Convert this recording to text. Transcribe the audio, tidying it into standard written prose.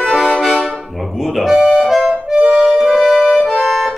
Na gut.